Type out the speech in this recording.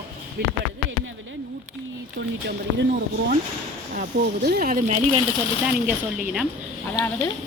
வில்படுது. என்ன விலை? 199, 200 குரோன் போகுது. அது மலிவென்று சொல்லி தான் இங்கே சொல்லினோம். அதாவது.